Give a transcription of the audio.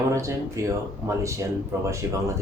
কেমন আছেন প্রিয় মালয়েশিয়ান প্রবাসী বাংলাদেশ?